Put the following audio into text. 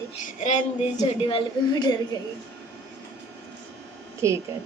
रहने दे, छोटी वाले पे भी डर गई। ठीक है।